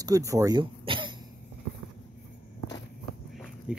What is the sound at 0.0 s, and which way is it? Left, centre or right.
Speech, centre.